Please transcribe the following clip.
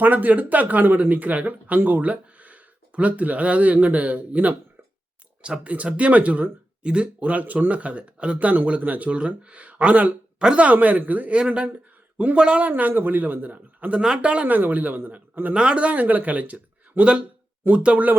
பணத்தை எடுத்தா காணும் என்று நிற்கிறார்கள் அங்கே உள்ள புலத்தில். அதாவது எங்கள்ட இனம். சத்தியமாக சொல்கிறேன், இது ஒரு ஆள் சொன்ன கதை, அதைத்தான் உங்களுக்கு நான் சொல்கிறேன். ஆனால் பரிதாபமாக இருக்குது. ஏனென்றால் உங்களால் நாங்கள் வெளியில் வந்து நாங்கள், அந்த நாட்டால் நாங்கள் வெளியில் வந்து நாங்கள், அந்த நாடு தான் எங்களை கலைச்சது. முதல் மூத்த உள்ள.